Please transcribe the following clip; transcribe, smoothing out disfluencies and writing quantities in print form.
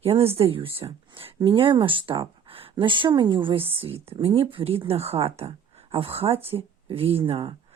Я не здаюся. Міняю масштаб. На що мені увесь світ? Мені б рідна хата, а в хаті війна.